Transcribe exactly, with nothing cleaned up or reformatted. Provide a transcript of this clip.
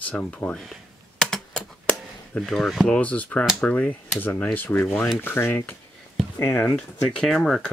Some point. The door closes properly, has a nice rewind crank, and the camera